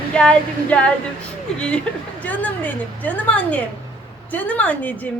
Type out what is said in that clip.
Geldim geldim. Şimdi geliyorum. Canım benim, canım annem. Canım anneciğim.